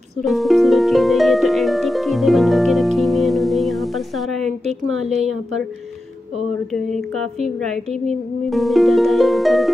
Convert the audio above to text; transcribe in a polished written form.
खूबसूरत खूबसूरत चीज़ें, ये तो एंटीक चीज़ें बना के रखी हुई हैं इन्होंने। यहाँ पर सारा एंटीक माल है यहाँ पर, और जो है काफ़ी वैरायटी भी मिल जाता है यहाँ पर।